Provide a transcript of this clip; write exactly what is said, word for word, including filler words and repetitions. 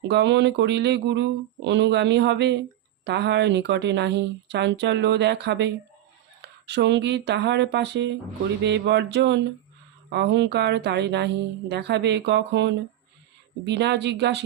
গমন করিলে গুরু অনুগামী হবে, তাহার নিকটে নাহি চাঞ্চল্য দেখাবে। সঙ্গীত তাহার পাশে করিবে বর্জন, অহংকার তারে নাহি দেখাবে কখন। বিনা জিজ্ঞাসা।